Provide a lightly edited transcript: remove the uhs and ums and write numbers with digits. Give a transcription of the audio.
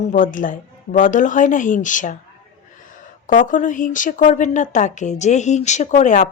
বদলায়, বদল হয় না হিংসা। কখনো হিংসে করবেন না তাকে যে হিংসে করে।